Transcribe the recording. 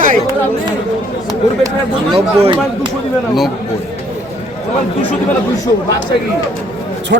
90। 90। 200 দিবে না, 200 বাচ্চা কি?